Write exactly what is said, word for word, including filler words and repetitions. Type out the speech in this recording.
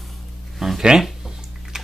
Okay.